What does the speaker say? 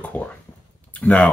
Core. Now,